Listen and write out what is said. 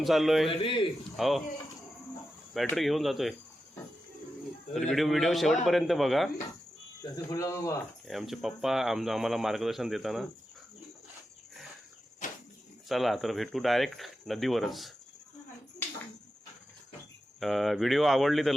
चाललोय. हो, बॅटरी घेऊन जातोय. तर व्हिडिओ व्हिडिओ शेवटपर्यंत बघा. हे आमचे पप्पा आम्हाला मार्गदर्शन देताना. चला तर भेटू डायरेक्ट नदीवरच. व्हिडिओ आवडली तर.